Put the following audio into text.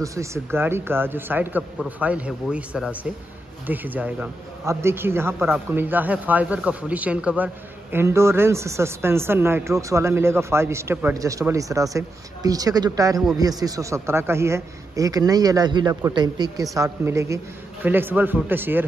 दोस्तों इस गाड़ी का जो साइड का प्रोफाइल है वो इस तरह से दिख जाएगा। आप देखिए यहाँ पर आपको मिलता है फाइबर का fully chain cover, endurance suspension Nitrox वाला मिलेगा, 5 स्टेप एडजस्टेबल इस तरह से। पीछे का जो टायर है वो भी 80/117 का ही है। एक नई एलॉय व्हील आपको टेम्पिक के साथ मिलेगी, flexible foot share.